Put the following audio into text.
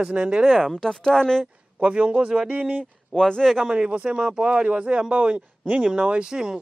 Zinaendelea, mtafutane kwa viongozi wa dini, wazee kama nilivyosema hapo awali, wazee ambao nyinyi mnawaheshimu.